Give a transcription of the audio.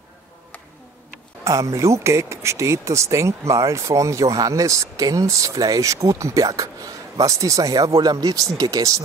Am Lugeck steht das Denkmal von Johannes Gensfleisch Gutenberg. Was dieser Herr wohl am liebsten gegessen